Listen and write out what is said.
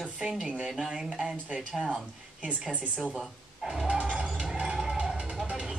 Defending their name and their town. Here's Cassie Silver.